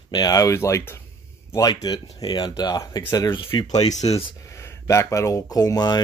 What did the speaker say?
Man, I always liked it. And like I said, there's a few places back by the old coal mine.